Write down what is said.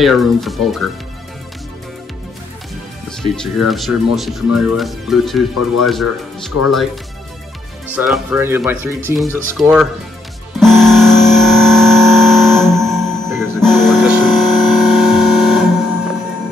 Of room for poker. This feature here, I'm sure most of you are familiar with, Bluetooth Budweiser Scorelight. Set up for any of my three teams that score. Here's a cool addition.